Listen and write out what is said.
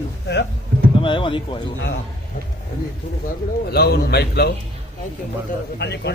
તમે આવ્યા ને ઈકો આવ્યો. લાવો, માઇક લાવો.